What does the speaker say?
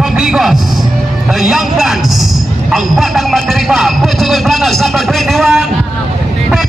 From Digos, the Young Guns, ang Batang Mandirigma, Butchocoy Planas, number 21.